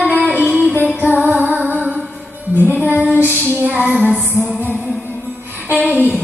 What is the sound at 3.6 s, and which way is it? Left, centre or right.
Child singing, right.